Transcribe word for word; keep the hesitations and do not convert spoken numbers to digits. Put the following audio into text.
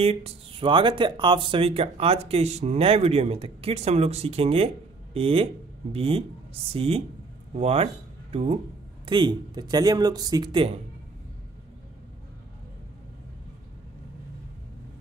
Kids, स्वागत है आप सभी का आज के इस नए वीडियो में। तो किड्स हम लोग सीखेंगे A B C one two three. तो चलिए हम लोग सीखते हैं।